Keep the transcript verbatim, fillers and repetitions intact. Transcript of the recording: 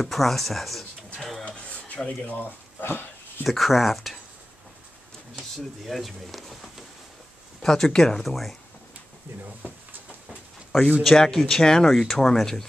The process. Turn around, try to get off. The craft. Just sit at the edge, maybe. Patrick, get out of the way. You know. Are you Jackie Chan or are you tormented?